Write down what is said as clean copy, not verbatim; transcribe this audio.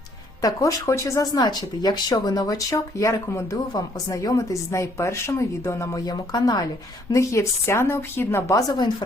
Також хочу зазначити, якщо ви новачок, я рекомендую вам ознайомитись з найпершими відео на моєму каналі. В них є вся необхідна базова інформація.